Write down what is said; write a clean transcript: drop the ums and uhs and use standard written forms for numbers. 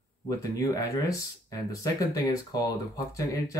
with the new address. And the second thing is called the 확정일자.